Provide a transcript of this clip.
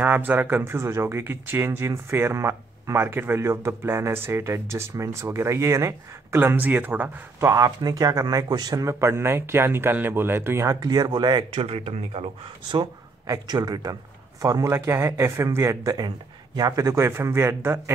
यहाँ आप ज़रा कंफ्यूज हो जाओगे कि change in fair market value of the plan asset adjustments वगैरह, ये यानी क्लमजी है थोड़ा। तो आपने क्या करना है, क्वेश्चन में पढ़ना है क्या निकालने बोला है। तो यहाँ क्लियर बोला है एक्चुअल रिटर्न निकालो। So actual return formula क्या है, FMV at the end. यहाँ पे देखो FMV at the